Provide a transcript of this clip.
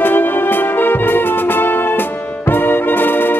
(no speech)